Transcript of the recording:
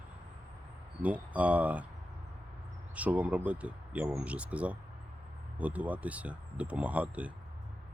Ну, а що вам робити, я вам вже сказав. Готуватися, допомагати.